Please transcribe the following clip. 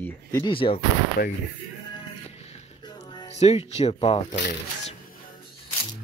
Dit is ook veilig. Suitje Pateres.